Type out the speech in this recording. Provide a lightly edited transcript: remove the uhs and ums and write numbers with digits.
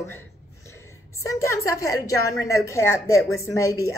Sometimes I've had a Jon Renau cap that was maybe